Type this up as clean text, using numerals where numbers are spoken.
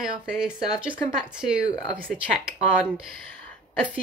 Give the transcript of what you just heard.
Office. So I've just come back to obviously check on a few.